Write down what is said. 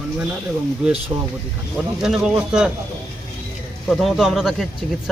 Convener এবং দুয়ের সভাপতি। প্রতিষ্ঠানের ব্যবস্থা, প্রথমত আমরা তাকে চিকিৎসা।